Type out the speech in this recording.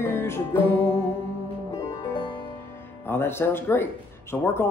Years ago. Oh, that sounds great. So work on.